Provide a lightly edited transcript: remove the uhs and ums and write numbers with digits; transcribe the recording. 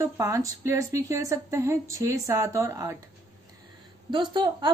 तो 5 प्लेयर्स भी खेल सकते हैं, 6, 7 और 8। दोस्तों, अब